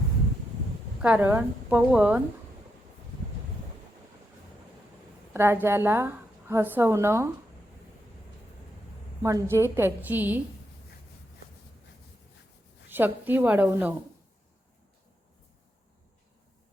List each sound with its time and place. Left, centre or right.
1.0 s a woman's voice: centre
5.3 s a woman's voice: centre
9.2 s a woman's voice: centre
12.9 s a woman's voice: centre